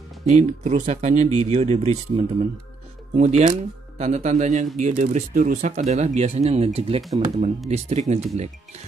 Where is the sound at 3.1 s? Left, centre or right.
Right.